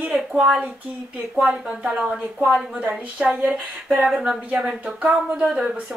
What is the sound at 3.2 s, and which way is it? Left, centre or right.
A woman's voice, centre.